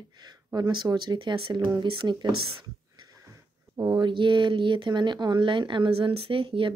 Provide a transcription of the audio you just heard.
और मैं सोच रही थी ऐसे लूँगी स्नीकर्स। और ये लिए थे मैंने ऑनलाइन अमेज़न से। ये।